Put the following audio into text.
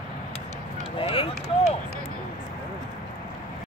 Away.